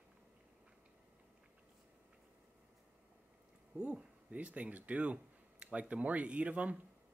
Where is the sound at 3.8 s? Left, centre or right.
Centre.